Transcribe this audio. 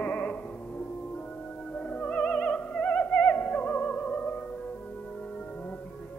Grazie, signor.